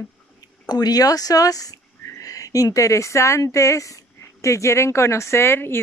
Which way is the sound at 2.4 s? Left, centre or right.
Left.